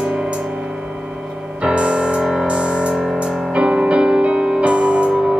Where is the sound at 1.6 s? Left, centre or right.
Right.